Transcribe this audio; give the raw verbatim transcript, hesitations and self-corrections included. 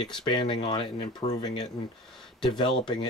Expanding on it and improving it and developing it.